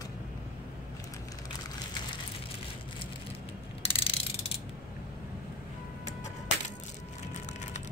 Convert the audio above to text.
(no speech)